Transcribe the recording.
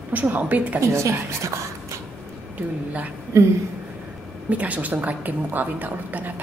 No sulla on pitkä työpäivä. 7–2. Kyllä. Mikä sinusta on kaikkein mukavinta ollut tänä